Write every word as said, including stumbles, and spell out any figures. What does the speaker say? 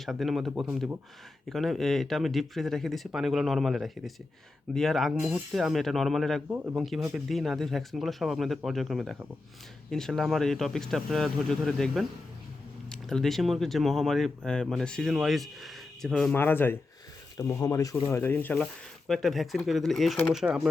সাত দিনের মধ্যে প্রথম দিব। এখানে এটা আমি ডিপ ফ্রিজে রেখে দিয়েছি, পানিগুলো নর্মালে রেখে দিয়েছি। দেওয়ার আগ মুহূর্তে আমি এটা নর্মালে রাখবো এবং কীভাবে দিই না দিই ভ্যাকসিনগুলো সব আপনাদের পর্যায়ক্রমে দেখাবো ইনশাল্লাহ। আমার এই টপিক্সটা আপনারা ধৈর্য ধরে দেখবেন। তাহলে দেশি মুরগির যে মহামারী, মানে সিজন ওয়াইজ যেভাবে মারা যায়, একটা মহামারী শুরু হয়ে যায়, ইনশাল্লাহ কয়েকটা ভ্যাকসিন করে দিলে এই সমস্যা আপনার।